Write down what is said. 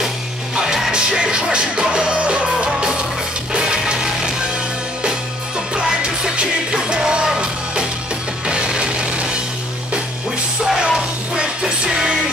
A handshake crushing bone. The blankets that keep you warm. We soil with disease.